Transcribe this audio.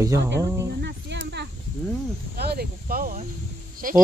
Do.